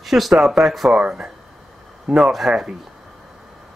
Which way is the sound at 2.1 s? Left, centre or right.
Centre.